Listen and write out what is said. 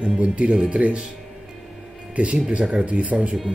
Un buen tiro de tres, que siempre se ha caracterizado en su